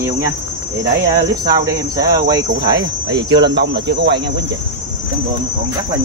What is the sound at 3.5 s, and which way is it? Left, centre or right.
Speech, right.